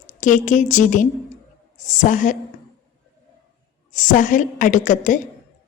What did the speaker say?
K K Jithin, Sahal Adukkath.